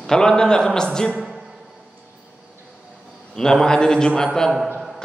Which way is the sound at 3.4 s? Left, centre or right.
Centre.